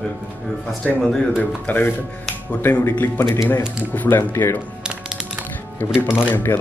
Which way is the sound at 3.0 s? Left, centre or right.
Left.